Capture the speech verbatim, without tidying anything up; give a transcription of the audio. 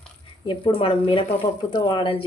ఎప్పుడు మనం మినపప్పుతో వడలు.